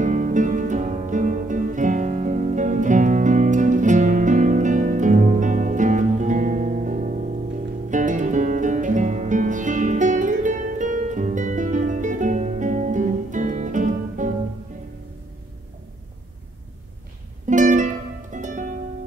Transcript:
(no speech)